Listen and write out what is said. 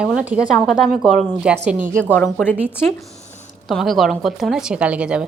আমি বললাম ঠিক আছে, আমাকে তো আমি গরম গ্যাসে নিয়ে গিয়ে গরম করে দিচ্ছি, তোমাকে গরম করতে হবে না, ছেঁকা লেগে যাবে।